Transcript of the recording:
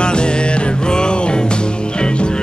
Let it roll.